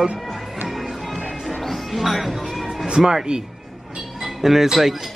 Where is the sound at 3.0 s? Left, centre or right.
Centre.